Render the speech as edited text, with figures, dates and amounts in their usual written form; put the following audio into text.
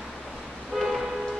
(no speech)